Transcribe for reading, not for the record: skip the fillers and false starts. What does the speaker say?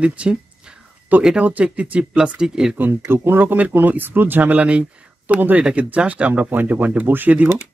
দিচ্ছি। তো এটা হচ্ছে একটি চিপ প্লাস্টিক, এর কিন্তু কোনো রকমের কোনো স্ক্রু ঝামেলা নেই। তো বন্ধুরা, এটাকে জাস্ট আমরা পয়েন্টে পয়েন্টে বসিয়ে দিব।